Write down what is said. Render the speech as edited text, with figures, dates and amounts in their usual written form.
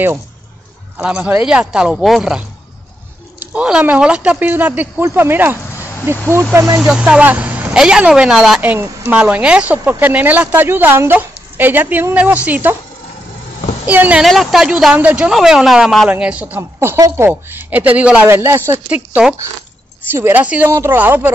A lo mejor ella hasta lo borra. O a lo mejor hasta pide unas disculpas. Mira, discúlpeme, yo estaba... Ella no ve nada malo en eso, porque el nene la está ayudando. Ella tiene un negocito y el nene la está ayudando. Yo no veo nada malo en eso tampoco. Te digo la verdad, eso es TikTok. Si hubiera sido en otro lado, pero...